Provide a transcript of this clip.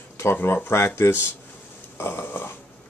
Talking about practice.